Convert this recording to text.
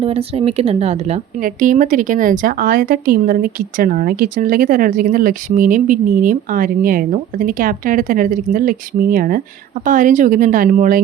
കൊണ്ടുവരാൻ ശ്രമിക്കുന്നുണ്ട് ആദില. പിന്നെ ടീം തിരിക്കുന്നതെന്ന് വെച്ചാൽ ആദ്യത്തെ ടീം എന്ന് പറയുന്നത് കിച്ചണാണ്. കിച്ചണിലേക്ക് തിരഞ്ഞെടുത്തിരിക്കുന്നത് ലക്ഷ്മീനെയും ബിന്നീനെയും ആര്യനെയായിരുന്നു. അതിന്റെ ക്യാപ്റ്റനായിട്ട് തിരഞ്ഞെടുത്തിരിക്കുന്നത് ലക്ഷ്മീനെയാണ്. അപ്പോൾ ആര്യം ചോദിക്കുന്നുണ്ട് അനുമോളെ.